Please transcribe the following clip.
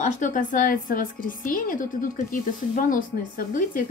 А что касается воскресенья, тут идут какие-то судьбоносные события.